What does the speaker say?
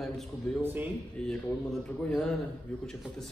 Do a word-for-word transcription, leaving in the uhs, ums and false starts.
Me descobriu Sim. e acabou me mandando para Goiânia, viu que eu tinha potencial.